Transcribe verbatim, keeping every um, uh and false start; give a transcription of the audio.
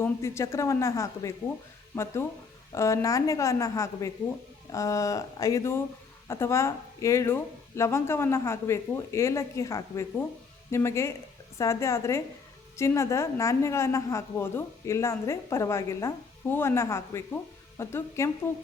ಗೋಮತಿ ಚಕ್ರವನ್ನು ಹಾಕಬೇಕು ಮತ್ತು ನಾಣ್ಯಗಳನ್ನು ಹಾಕಬೇಕು. ಐದು ಅಥವಾ ಏಳು ಲವಂಗವನ್ನು ಹಾಕಬೇಕು, ಏಲಕ್ಕಿ ಹಾಕಬೇಕು. ನಿಮಗೆ ಸಾಧ್ಯ ಆದರೆ ಚಿನ್ನದ ನಾಣ್ಯಗಳನ್ನು ಹಾಕ್ಬೋದು, ಇಲ್ಲ ಅಂದರೆ ಪರವಾಗಿಲ್ಲ. ಹೂವನ್ನು ಹಾಕಬೇಕು ಮತ್ತು ಕೆಂಪು.